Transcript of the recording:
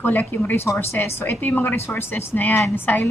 Collect yung resources. So, ito yung mga resources na yan.